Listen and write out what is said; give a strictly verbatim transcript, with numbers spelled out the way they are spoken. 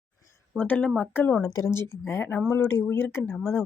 முதல்ல மக்கள் ஒன்று தெரிஞ்சுக்குங்க, நம்மளுடைய உயிருக்கு நம்ம தான்.